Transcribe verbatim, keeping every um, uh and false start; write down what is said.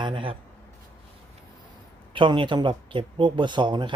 นะครับ ช่องนี้สำหรับเก็บลูกเบอร์สองนะครั